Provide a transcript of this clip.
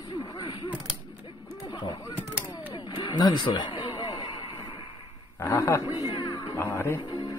あ、何それ。ああ、あれ。